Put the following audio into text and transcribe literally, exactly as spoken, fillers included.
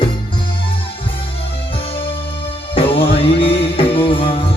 ဘဝကြီးမို့ပါ။